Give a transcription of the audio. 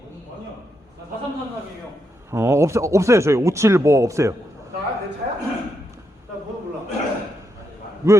아니요. 4333이에요. 없어요. 저희 57 뭐 없어요. 나 내 차야? 나 번호 몰라. 왜?